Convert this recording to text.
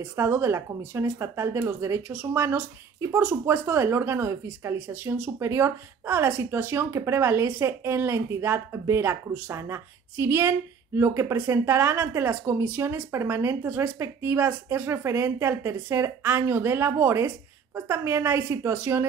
Estado, de la Comisión Estatal de los Derechos Humanos y por supuesto del órgano de fiscalización superior, dada la situación que prevalece en la entidad veracruzana. Si bien lo que presentarán ante las comisiones permanentes respectivas es referente al tercer año de labores, pues también hay situaciones